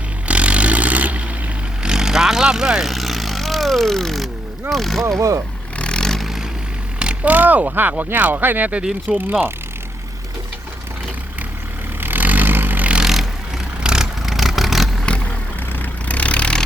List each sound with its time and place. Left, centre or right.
0.3 s vehicle: right
1.8 s vehicle: centre
4.7 s speech: centre
5.8 s vehicle: centre
7.3 s speech: right
11.9 s vehicle: right
13.0 s vehicle: centre
15.0 s vehicle: left